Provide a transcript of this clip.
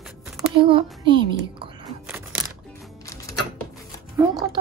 これがネイビーかな。もう片